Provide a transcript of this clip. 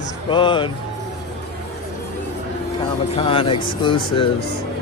Fun. Comic-Con exclusives.